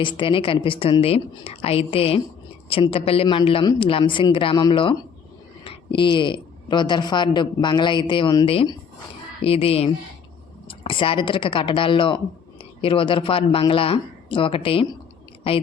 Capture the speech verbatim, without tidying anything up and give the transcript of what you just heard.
ఇస్తేనే కనిపిస్తుంది. అయితే చింతపల్లి మండలం లంసింగ్ గ్రామంలో ఈ రూథర్ఫర్డ్ బంగ్లా అయితే ఉంది. ఇది చారిత్రక కట్టడాల్లో ఈ రూథర్ఫర్డ్ బంగ్లా ఒకటి. అయితే.